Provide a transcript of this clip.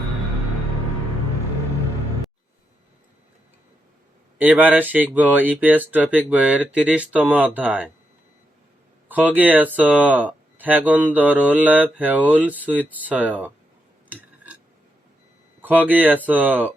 এবারে শিখব EPS topic বইয়ের 30তম অধ্যায়। খগিয়েছ থেগুন্দরুল ফেউল সুইৎসয়। খগিয়েছ।